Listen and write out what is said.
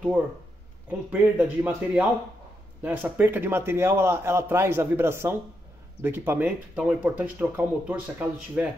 Motor com perda de material, né? Essa perca de material ela traz a vibração do equipamento, então é importante trocar o motor se acaso tiver.